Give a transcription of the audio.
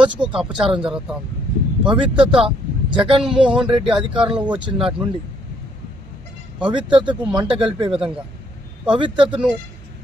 రోజుకు ఒక అపచారం జరుగుతూ ఉంది. పవిత్రత జగన్మోహన్ రెడ్డి అధికారంలో వచ్చిన నాటి నుండి పవిత్రతకు మంట కలిపే విధంగా, పవిత్రతను